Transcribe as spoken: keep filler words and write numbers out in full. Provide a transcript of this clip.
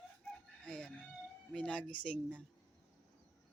Ayan, may nagising na.